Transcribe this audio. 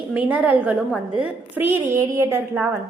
மினரல்களும் வந்து ஃப்ரீ ரேடியேட்டர்களாக வந்து.